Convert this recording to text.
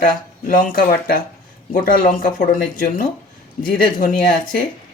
লঙ্কা বাটা, গোটা লঙ্কা ফোড়নের জন্য, জিরে ধনিয়া আছে।